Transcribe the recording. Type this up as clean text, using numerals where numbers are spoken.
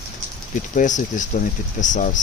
Підписуйтесь, хто не підписався.